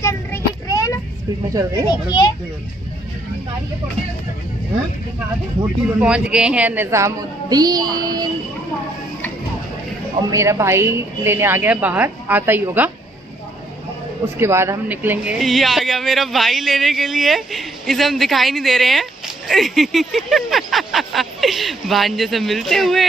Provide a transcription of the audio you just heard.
चल रही train speed में चल रही है। देखिए। पहुंच गए हैं निजामुद्दीन और मेरा भाई लेने आ गया बाहर, आता ही होगा। उसके बाद हम निकलेंगे। ये आ गया मेरा भाई लेने के लिए, इसे हम दिखाई नहीं दे रहे हैं। भांजे से मिलते हुए।